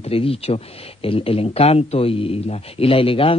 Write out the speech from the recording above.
Entredicho el encanto y la elegancia.